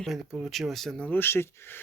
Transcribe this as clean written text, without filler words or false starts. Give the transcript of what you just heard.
У мене вийшло налущить.